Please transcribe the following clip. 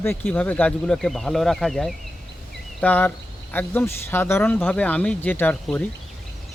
কীভাবে গাছগুলোকে ভালো রাখা যায় তার একদম সাধারণভাবে আমি যেটা করি।